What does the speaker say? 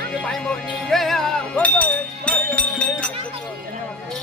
பயமோ நீயே.